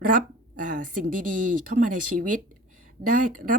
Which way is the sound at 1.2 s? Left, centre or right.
Right.